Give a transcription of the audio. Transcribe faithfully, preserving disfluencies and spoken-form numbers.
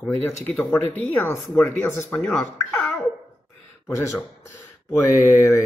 Como diría Chiquito, guarrerías, guarrerías españolas. Pues eso. Pues.